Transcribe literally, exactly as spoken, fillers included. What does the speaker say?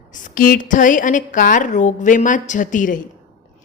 સ્કીડ થઈ અને કાર રોંગવેમાં જતી રહી.